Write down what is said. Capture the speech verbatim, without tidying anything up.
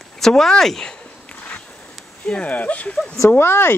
It's away! Yeah. It's away!